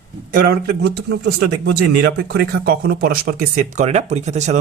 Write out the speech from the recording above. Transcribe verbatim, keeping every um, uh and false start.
এবার আমরা একটা গুরুত্বপূর্ণ প্রশ্ন দেখবো যে নিরপেক্ষ রেখা কখনো পরস্পরকে ছেদ করে না। পরীক্ষাতে সাধারণত।